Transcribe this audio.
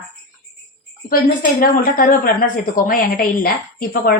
இப்போ இந்த ஸ்டேஜில் உங்கள்கிட்ட கருவேப்பிலை இருந்தால் சேர்த்துக்கோங்க, என்கிட்ட இல்லை. இப்போ குழம்பு.